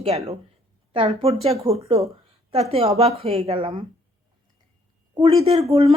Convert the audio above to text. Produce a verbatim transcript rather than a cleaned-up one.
গেল। তারপর যা ঘটল তাতে অবাক হয়ে গেলাম। কুলিদের গোলমাল।